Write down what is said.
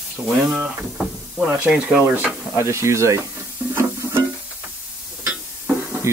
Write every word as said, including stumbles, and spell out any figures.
So when, uh, when I change colors, I just use a use